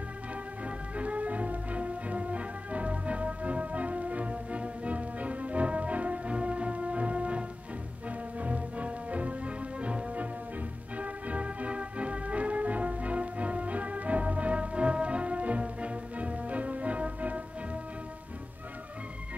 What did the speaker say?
(no speech)